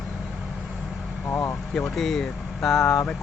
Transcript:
อ๋อ เกี่ยวตี้ตาแม่